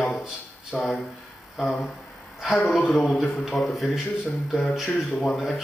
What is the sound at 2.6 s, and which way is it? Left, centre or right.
Speech, left.